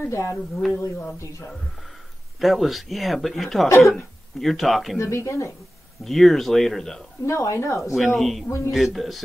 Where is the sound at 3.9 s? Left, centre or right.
Centre.